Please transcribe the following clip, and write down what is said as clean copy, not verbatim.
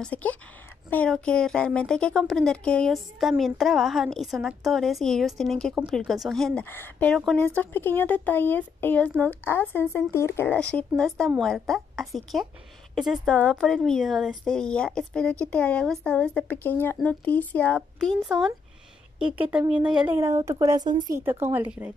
No sé qué, pero que realmente hay que comprender que ellos también trabajan y son actores y ellos tienen que cumplir con su agenda. Pero con estos pequeños detalles ellos nos hacen sentir que la ship no está muerta. Así que eso es todo por el video de este día. Espero que te haya gustado esta pequeña noticia pinzón y que también haya alegrado tu corazoncito como alegró.